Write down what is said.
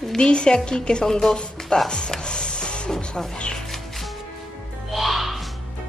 Dice aquí que son 2 tazas. Vamos a ver.